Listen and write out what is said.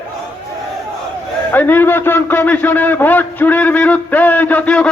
এই নির্বাচন কমিশনের ভোট চুরির বিরুদ্ধে জাতীয়।